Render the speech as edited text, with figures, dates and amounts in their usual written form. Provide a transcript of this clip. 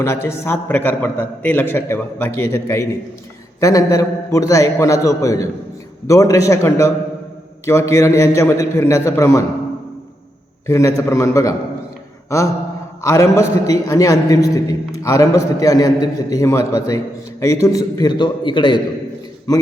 कोनाचे 7 प्रकार पडतात, ते लक्षात ठेवा, बाकी याच्यात काही नाही. त्यानंतर पुढचं आहे कोनाचं उपयोजन. दोन रेषाखंड किंवा किरण यांच्यामधील फिरण्याचं प्रमाण बघा. आरंभस्थिती आणि अंतिम स्थिती, आरंभस्थिती आणि अंतिम स्थिती हे महत्त्वाचं आहे. इथून फिरतो, इकडे येतो. मग.